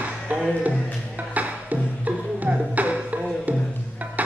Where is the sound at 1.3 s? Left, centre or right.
Right.